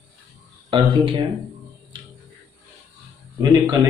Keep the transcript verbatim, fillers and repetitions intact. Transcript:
Earthing क्या है? When you connect.